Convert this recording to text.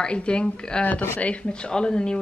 Maar ik denk dat we even met z'n allen de nieuwe